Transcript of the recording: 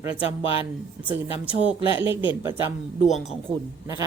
ประจำวัน สื่อนำโชคและเลขเด่นประจำดวงของคุณนะคะ